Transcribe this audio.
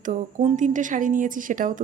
তো কোন তিনটে শাড়ি নিয়েছি সেটাও তো।